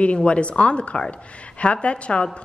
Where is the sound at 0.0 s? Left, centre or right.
Left.